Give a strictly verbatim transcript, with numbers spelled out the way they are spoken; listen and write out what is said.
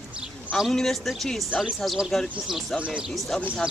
ამ უნივერსიტეტში ისწავლის საზღვარგარეთის მოსწავლეები, ისწავლის.